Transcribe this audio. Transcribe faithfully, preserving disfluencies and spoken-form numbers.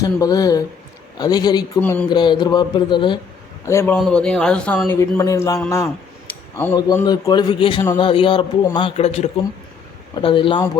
என்பது அதிகரிக்கும் என்கிற எதிர்பார்ப்பு இருந்தது. அதே போல் வந்து பார்த்திங்கன்னா, ராஜஸ்தான் அணி வின் பண்ணியிருந்தாங்கன்னா அவங்களுக்கு வந்து குவாலிஃபிகேஷன் வந்து அதிகாரப்பூர்வமாக கிடச்சிருக்கும். பட் அது இல்லாமல்.